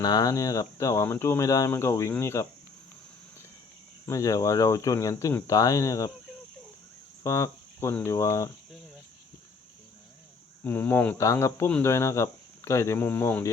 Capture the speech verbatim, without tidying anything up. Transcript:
หนาเนี่ยครับแต่ว่ามันสู้ไม่ได้มันก็วิ่งนี่ครับ ไม่ใช่ว่าเราจนกันตึงตายเนี่ยครับ ฝากคนที่ว่า มุมมองต่างกับผมด้วยนะครับใกล้แต่มุมมองเดียว